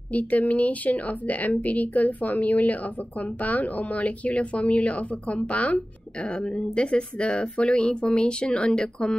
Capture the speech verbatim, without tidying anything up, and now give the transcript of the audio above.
Determination of the empirical formula of a compound or molecular formula of a compound. Um, this is the following information on the compound.